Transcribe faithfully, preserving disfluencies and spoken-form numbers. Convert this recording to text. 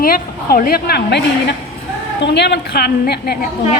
เนี้ยเขาเรียกหนังไม่ดีนะ ตรงเนี้ยมันคันเนี่ยเนี่ยเนี่ยตรงเนี้ย